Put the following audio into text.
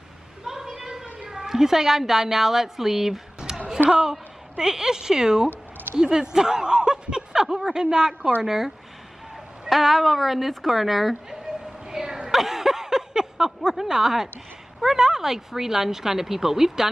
He's like, I'm done now, let's leave. So the issue is that Sophie's over in that corner and I'm over in this corner. Yeah, we're not like free lunch kind of people. We've done